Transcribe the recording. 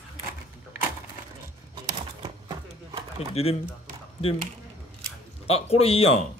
ででんでん。あ、これいいやん。